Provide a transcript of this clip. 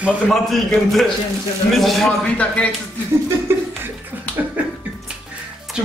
Matematikën të. Po ma bita krejt.